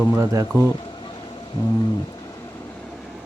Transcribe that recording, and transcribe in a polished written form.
তোমরা দেখো।